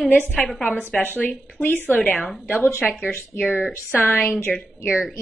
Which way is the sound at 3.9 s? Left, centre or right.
Left.